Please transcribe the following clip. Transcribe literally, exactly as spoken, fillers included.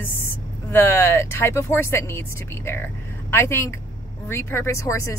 The type of horse that needs to be there. I think repurposed horses.